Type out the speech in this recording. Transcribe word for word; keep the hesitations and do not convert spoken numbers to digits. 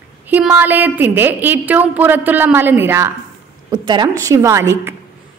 ഹിമാലയത്തിന്റെ ഏറ്റവും പുറത്തുള്ള മലനിര? ഉത്തരം ശിവാലിക്.